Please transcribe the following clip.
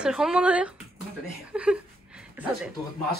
それ本物だよ。なんかね。そうだよ。